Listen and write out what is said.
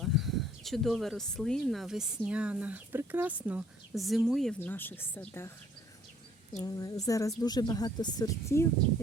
Чудова рослина, весняна, прекрасно зимує в наших садах. Зараз дуже багато сортів.